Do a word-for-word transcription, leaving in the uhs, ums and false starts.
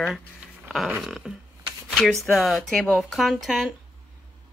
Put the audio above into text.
Um, here's the table of content.